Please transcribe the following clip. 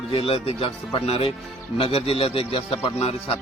जिल्ह्यात एक जास्त पडणार आहे, नगर जिल्ह्यात एक जास्त पडणार आहे.